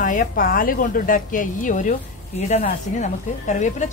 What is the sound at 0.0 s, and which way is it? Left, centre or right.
Speech, left.